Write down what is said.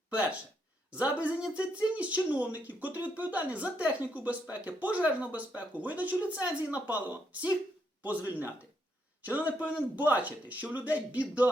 Перше. За безініціативність чиновників, котрі відповідальні за техніку безпеки, пожежну безпеку, видачу ліцензії на паливо, всіх позвільняти. Чиновник повинен бачити, що в людей біда.